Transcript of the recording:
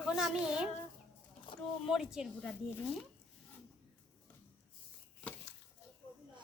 এখন আমি একটু মরিচের গুঁড়া দিয়ে দিই।